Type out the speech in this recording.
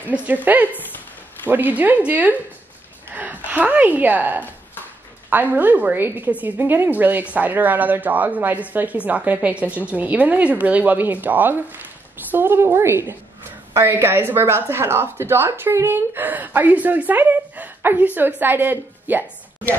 Mr. Fitz, what are you doing, dude? Hi. I'm really worried because he's been getting really excited around other dogs and I just feel like he's not going to pay attention to me. Even though he's a really well-behaved dog, I'm just a little bit worried. All right, guys, we're about to head off to dog training. Are you so excited? Are you so excited? Yes. Yes.